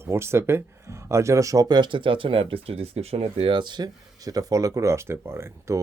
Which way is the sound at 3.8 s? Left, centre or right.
Right.